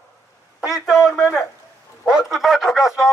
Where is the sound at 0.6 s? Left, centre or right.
Centre.